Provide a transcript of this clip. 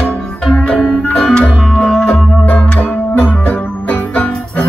(no speech)